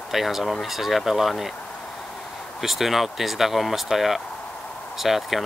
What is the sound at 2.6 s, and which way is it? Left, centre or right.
Speech, centre.